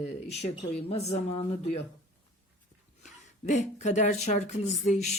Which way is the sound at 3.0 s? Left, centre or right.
Left.